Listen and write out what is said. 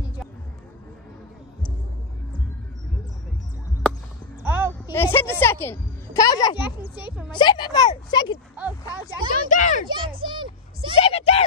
Oh, and it's hit the second. Kyle Jackson. Safe at first. Second. Oh, Kyle Jackson. Go third. Jackson. Safe at third.